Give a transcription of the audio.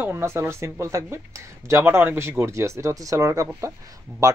ওড়না সালোয়ার সিম্পল থাকবে, জামাটা অনেক বেশি গর্জিয়াস। এটা হচ্ছে সালোয়ার কাপড়টা।